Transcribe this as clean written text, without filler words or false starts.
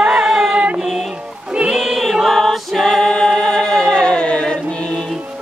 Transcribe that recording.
Miłosierni.